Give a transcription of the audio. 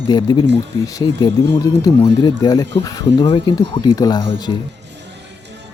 দেবদেবীর মূর্তি, সেই দেবদেবীর মূর্তি কিন্তু মন্দিরের দেওয়ালে খুব সুন্দরভাবে কিন্তু ফুটিয়ে তোলা হয়েছে।